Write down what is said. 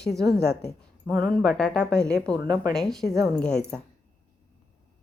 शिजून जाते, म्हणून बटाटा पहिले पूर्णपणे शिजवून घ्यायचा.